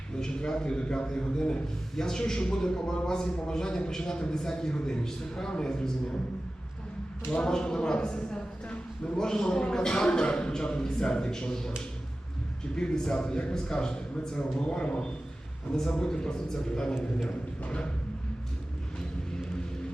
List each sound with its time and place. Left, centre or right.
0.3 s a man's voice: left
7.3 s a man's voice: left
12.7 s a man's voice: centre